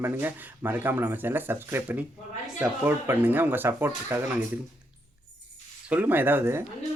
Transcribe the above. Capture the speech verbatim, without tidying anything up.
பண்ணுங்கள். மறக்காமல் நம்ம சேனலை சப்ஸ்கிரைப் பண்ணி சப்போர்ட் பண்ணுங்கள். உங்கள் சப்போர்ட்டுக்காக நாங்கள் எதிர் சொல்லுமா ஏதாவது.